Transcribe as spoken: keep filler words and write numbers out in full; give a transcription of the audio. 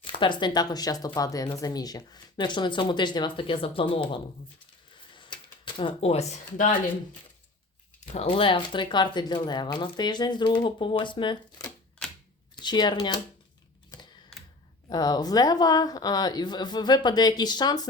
Перстень також часто падає на заміжжя. Ну, якщо на цьому тижні у вас таке заплановано. Е, Ось, далі. Лев, три карти для лева на тиждень з другого по восьме червня. Е, В лева е, в- в- випаде якийсь шанс.